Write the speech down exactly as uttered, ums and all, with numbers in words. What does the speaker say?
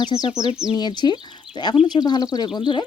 ছাঁচা করে নিয়েছি। তো এখন হচ্ছে ভালো করে বন্ধুরা।